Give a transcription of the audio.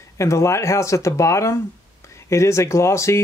And the lighthouse at the bottom, it is a glossy.